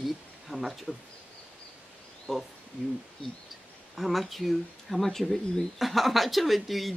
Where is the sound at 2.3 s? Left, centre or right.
Centre.